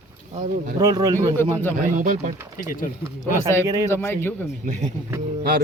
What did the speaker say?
Roll roll roll. Mobile. ठीक आहे, चलो. साहेब, तुमचा माईक घेऊ का मी? हा.